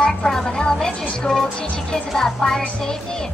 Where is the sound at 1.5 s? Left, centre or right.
Left.